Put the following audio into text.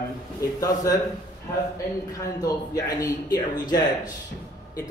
It doesn't have any kind of yani i'wijaj. It